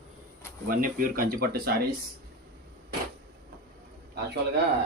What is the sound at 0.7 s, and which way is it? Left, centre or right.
Speech, right.